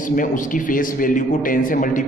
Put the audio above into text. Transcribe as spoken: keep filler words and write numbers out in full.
में उसकी face value को टेन से मल्टीप्लाई।